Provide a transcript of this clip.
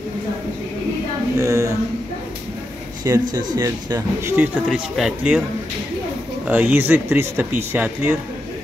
Сердце, сердце. 435 лир. Язык 350 лир.